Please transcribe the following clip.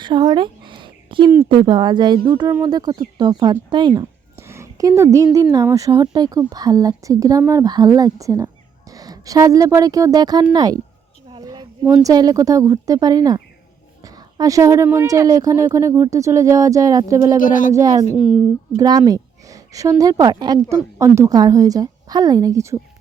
শহরে কিনতে পাওয়া যায়। দুটোর মধ্যে কত তফাৎ, তাই না? কিন্তু দিন দিন না আমার শহরটাই খুব ভাল লাগছে, গ্রাম আর ভাল লাগছে না। সাজলে পরে কেউ দেখার নাই, মন চাইলে কোথাও ঘুরতে পারি না। আর শহরে মন চাইলে এখানে ওখানে ঘুরতে চলে যাওয়া যায়, রাত্রেবেলা বেরানো যায়। আর গ্রামে সন্ধ্যের পর একদম অন্ধকার হয়ে যায়, ভাল লাগে না কিছু।